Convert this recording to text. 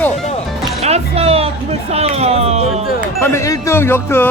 아싸 904. 판매 1등 역등.